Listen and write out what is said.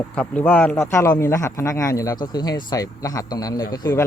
ครับหรือว่าถ้าเรามีรหัสพนักงานอยู่แล้วก็คือให้ใส่รหัสตรงนั้นเลยก็คือ